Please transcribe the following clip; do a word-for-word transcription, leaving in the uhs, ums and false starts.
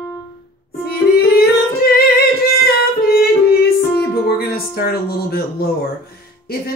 C, D, E, F, G, G, F, E, D, C, but we're gonna start a little bit lower. If